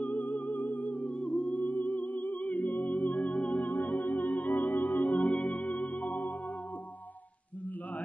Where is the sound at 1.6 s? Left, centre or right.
Left.